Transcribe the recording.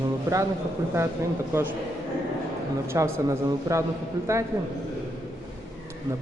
Землевпорядний факультет. Він також навчався на землевпорядному факультеті. На